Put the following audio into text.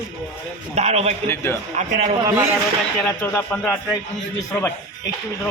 10 रुपये किलो, 11 रुपये, 12 रुपये, 13, 14, 15, 18, 19, 20 रुपये, 21.